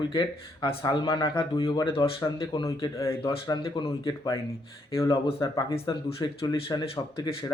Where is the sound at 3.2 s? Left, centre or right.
Left.